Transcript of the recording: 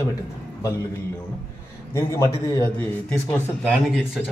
పెట్టింది బల్లులు గిల్లులు ఏమన్నా. దీనికి మట్టిది అది తీసుకొని వస్తే దానికి ఎక్స్ట్రా.